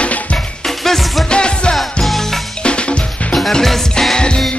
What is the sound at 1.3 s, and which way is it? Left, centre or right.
Music, left.